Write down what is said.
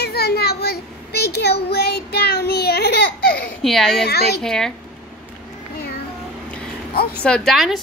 This one have a big hair way down here. Yeah, he has big hair. Yeah. So dinosaurs.